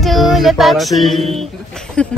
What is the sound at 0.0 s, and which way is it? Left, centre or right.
Speech, centre.